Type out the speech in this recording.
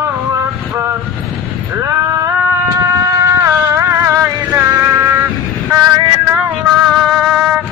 Akbar. La ilaha illallah.